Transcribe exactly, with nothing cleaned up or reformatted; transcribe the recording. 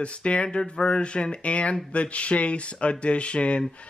The standard version and the Chase edition.